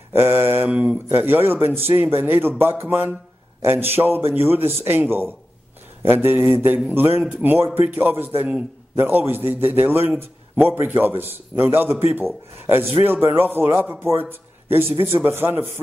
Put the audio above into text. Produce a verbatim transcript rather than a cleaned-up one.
Um, uh, Yoel ben Sim ben Edel Bachman and Shaul ben Yehudis Engel. And they, they learned more Pirkei Avos than, than always. They, they, they learned more Pirkei Avos than other people. Azriel ben Rachel Rappaport, Yosef Yitzchak ben Chana.